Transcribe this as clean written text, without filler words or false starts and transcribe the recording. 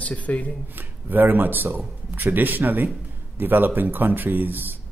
Feeding? Very much so. Traditionally, developing countries